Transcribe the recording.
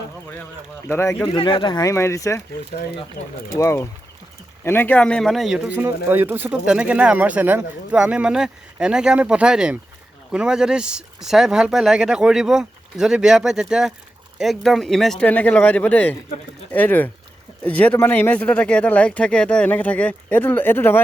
দাদা একদম ধুনীয়া এটা হাঁহি মাৰি দিছে। ৱাও। এনেকৈ আমি মানে ইউটিউব চিউটিউব তেনেকৈ নাই আমাৰ চেনেল, তো আমি মানে এনেকৈ আমি পঠাই দিম। কোনোবাই যদি চাই ভাল পায়, লাইক এটা কৰি দিব, যদি বেয়া পায় তেতিয়া একদম ইমেজটো এনেকৈ লগাই দিব দেই। এইটো যিহেতু মানে ইমেজ দুটা থাকে, এটা লাইক থাকে, এটা এনেকৈ থাকে। এইটো দবাই।